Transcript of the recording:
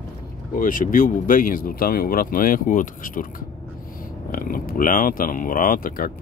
Какво беше Билбо Бегинс, до там и обратно е хубавата къщурка. На поляната, на моравата, как.